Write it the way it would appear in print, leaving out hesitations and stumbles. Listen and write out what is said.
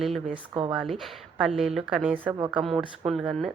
వేసుకోవాలి. పల్లీలు కనీసం ఒక 3 స్పూన్లు కానీ.